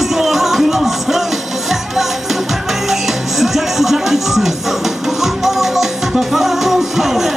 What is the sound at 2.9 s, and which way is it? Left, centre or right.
Music, centre.